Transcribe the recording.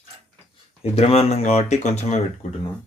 ఇద్దరమే ఉన్నాం కాబట్టి కొంచెమే పెట్టుకుంటున్నాం.